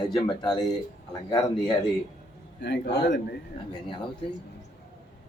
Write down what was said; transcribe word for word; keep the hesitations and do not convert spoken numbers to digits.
నైవేద్యం పెట్టాలి, అలంకారం చేయాలి. కాలేదండి. అవన్నీ ఎలా అవుతాయి?